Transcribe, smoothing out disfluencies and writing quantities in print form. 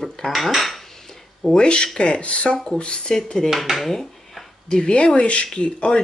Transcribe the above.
Łyżkę soku z cytryny, 2 łyżki